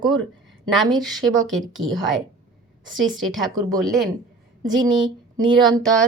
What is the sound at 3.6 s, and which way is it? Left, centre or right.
Speech, centre.